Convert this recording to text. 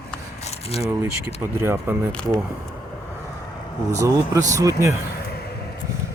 Невеличкі подряпини по кузову присутні.